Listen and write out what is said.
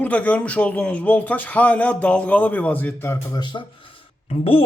Burada görmüş olduğunuz voltaj hala dalgalı bir vaziyette arkadaşlar. Bu